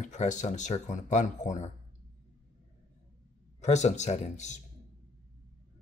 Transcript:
Press on the circle in the bottom corner. Press on settings.